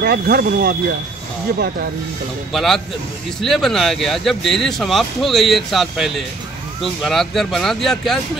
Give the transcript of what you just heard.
बारात घर बनवा दिया, ये बात आ रही है। बारात इसलिए बनाया गया, जब डेयरी समाप्त हो गई एक साल पहले तो बारात घर बना दिया। क्या इसमें?